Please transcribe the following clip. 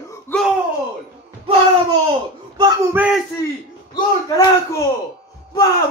¡Gol! ¡Vamos! ¡Vamos, Messi! ¡Gol, carajo! ¡Vamos!